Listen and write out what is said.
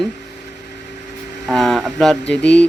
আপনার যদি